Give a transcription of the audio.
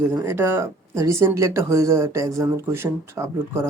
এটা রিসেন্টলি একটা হয়ে যায় একটা এক্সামের কোয়েশ্চেন আপলোড করা।